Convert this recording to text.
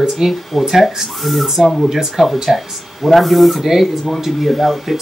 It's ink or text, and then some will just cover text. What I'm doing today is going to be a ValetPix